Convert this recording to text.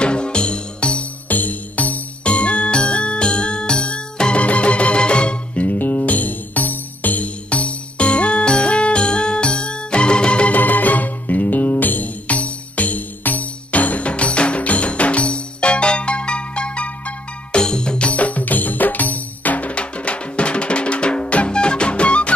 (no speech)